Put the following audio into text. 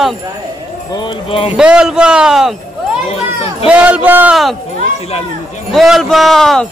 बोल बम बोल बम बोल बम बोल बम।